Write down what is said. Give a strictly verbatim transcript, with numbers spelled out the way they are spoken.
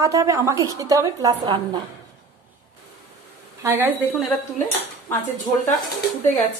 খাওয়াতে হবে, আমাকে খেতে হবে, প্লাস রান্না। হ্যাঁ গাইস দেখুন, এবার তুলে মাছের ঝোলটা ফুটে গেছে।